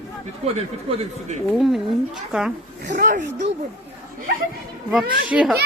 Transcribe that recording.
Підходимо, підходимо сюди. Умничка. Хорош дубом. Вообще.